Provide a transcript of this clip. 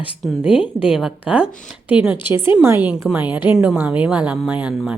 వస్తుంది దేవక్క. తినొచ్చేసి మా ఎంకుమాయ, రెండో మావయ్య వాళ్ళ అమ్మాయి అన్నమాట.